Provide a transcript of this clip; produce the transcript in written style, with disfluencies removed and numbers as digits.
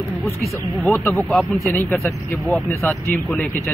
उसकी वो तवक्को आप उनसे नहीं कर सकते कि वो अपने साथ टीम को लेके चले।